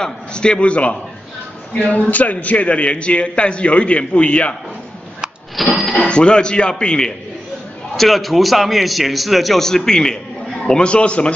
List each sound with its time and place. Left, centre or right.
0.0 s a man's voice: centre
5.6 s a man's voice: centre
5.9 s a man's voice: left
7.9 s a man's voice: centre; by 11.3 s left